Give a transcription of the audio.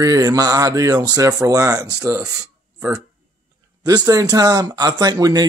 And my idea on self-reliant and stuff. For this day and time, I think we need.